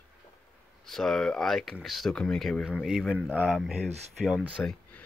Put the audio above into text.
So I can still communicate with him, even his fiance.